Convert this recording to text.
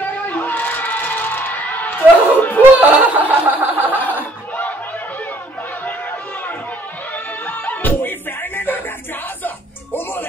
O inferno é na minha casa! O moleque.